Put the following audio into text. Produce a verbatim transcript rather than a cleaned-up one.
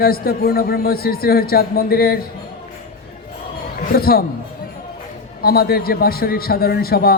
পূর্ণব্রহ্ম শ্রী শ্রী হরিচাঁদ মন্দিরের প্রথম আমাদের যে বাৎসরিক সাধারণ সভা।